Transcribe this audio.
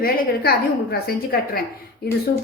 வேலைகளுக்கு அதையும் உங்களுக்கு நான் செஞ்சு காட்டுறேன். இது சூப்பர்.